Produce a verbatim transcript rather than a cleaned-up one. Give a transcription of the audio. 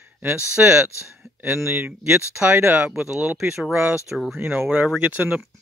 And it sits and it gets tied up with a little piece of rust or, you know, whatever gets in the